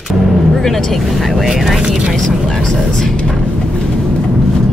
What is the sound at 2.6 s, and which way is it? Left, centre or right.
Music, centre.